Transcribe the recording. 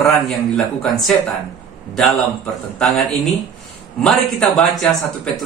Peran yang dilakukan setan dalam pertentangan ini? Mari kita baca 1 Petrus.